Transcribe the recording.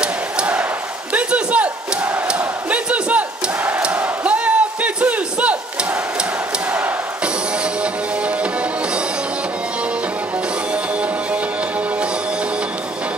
林智胜，林智胜，来啊，给智胜！